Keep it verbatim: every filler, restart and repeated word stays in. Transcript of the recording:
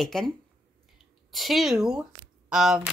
Bacon, two of